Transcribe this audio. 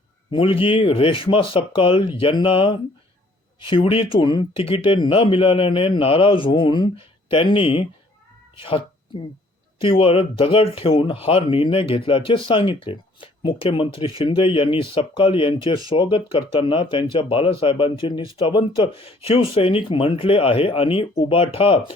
मुलगी रेश्मा सपकाळ यांना शिवडीतून तिकिटे न मिळाल्याने नाराज होऊन त्यांनी छातीवर दगड ठेवून हा निर्णय घेतल्याचे सांगितले. मुख्यमंत्री शिंदे यांनी सपकाळ यांचे स्वागत करताना त्यांच्या बाळासाहेबांचे निष्ठावंत शिवसैनिक म्हटले आहे आणि उबाठा.